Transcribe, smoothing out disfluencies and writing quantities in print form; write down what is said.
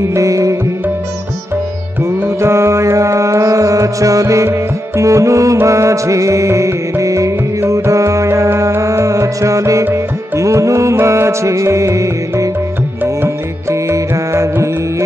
উদয়া চলে মনু মাঝে, উদয়া চলে মনু মাঝে, মনকে রাঙিয়ে।